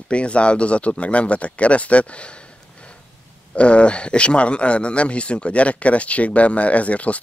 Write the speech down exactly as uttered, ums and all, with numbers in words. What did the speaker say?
pénzáldozatot, meg nem vetek keresztet, és már nem hiszünk a gyerekkeresztségben, mert ezért hozta.